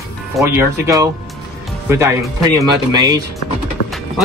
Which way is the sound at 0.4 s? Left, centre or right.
Centre.